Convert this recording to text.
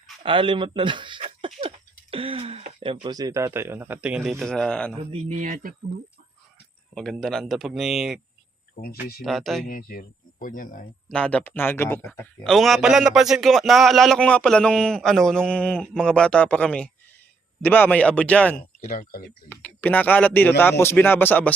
Ah, limot na daw siya. Ayan po si tatay. Oh, nakatingin dito sa ano. Gabi na yata po. Maganda na ang dapog ni Kung sisimento Tatay. niya, sir, kunyan ay. Nagabok. Nagatak yan. Oo nga pala, napansin ko, naalala ko nga pala nung ano, nung mga bata pa kami. 'Di ba, may abo diyan. Kinakalat lang. Pinakalat dito Una tapos binabasa-basa.